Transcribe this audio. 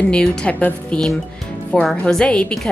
New type of theme for Jose because